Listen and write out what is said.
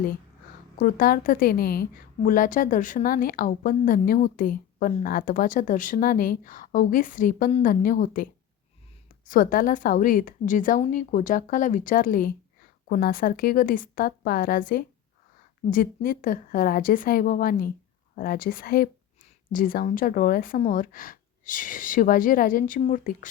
कृतार्थतेने. मुलाच्या दर्शनाने आऊपण धन्य होते, पण नातवाच्या दर्शनाने अवघी स्त्रीपण धन्य होते. स्वतःला सावरीत जिजाऊंनी गोजाक्काला विचारले, कुणासारखे गं दिसतात बाळराजे? जितनीत राजेसाहेबावानी. राजेसाहेब? जिजाऊंच्या डोळ्यासमोर शिवाजीराजांची मूर्ती.